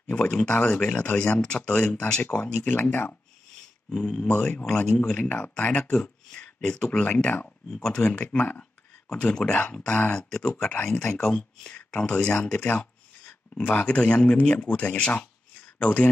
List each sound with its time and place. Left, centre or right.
0.0 s speech: centre
3.9 s speech: centre
12.6 s speech: left